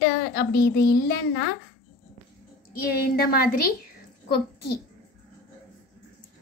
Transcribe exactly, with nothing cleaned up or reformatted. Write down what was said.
அப்படி இது இல்லைன்னா இந்த மாதிரி கொக்கி.